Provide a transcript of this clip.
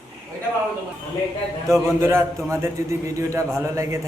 তো বন্ধুরা, তোমাদের যদি ভিডিওটা ভালো লাগে।